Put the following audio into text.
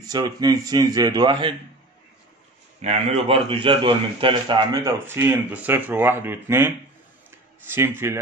تساوي 2 س زائد 1. نعمله برضو جدول من 3 أعمدة، وس بصفر وواحد واثنين، س في.